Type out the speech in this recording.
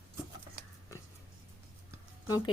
Okay.